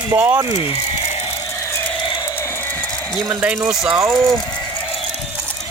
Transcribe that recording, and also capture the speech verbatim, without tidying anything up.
บอล นี่มันไดโนเสาร์